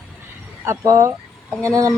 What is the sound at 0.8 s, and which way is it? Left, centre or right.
Speech, right.